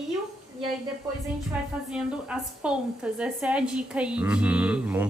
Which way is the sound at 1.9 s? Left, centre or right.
Centre.